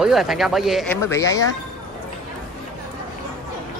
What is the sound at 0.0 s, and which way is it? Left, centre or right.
Speech, centre.